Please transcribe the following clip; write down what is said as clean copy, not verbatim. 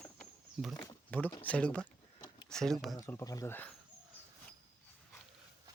ಬಿಡು ಬಿಡು, ಸೈಡಿಗೆ ಬಾ, ಸೈಡಿಗೆ ಬಾ. ಸ್ವಲ್ಪ ಕಾಣ್ತದೆ.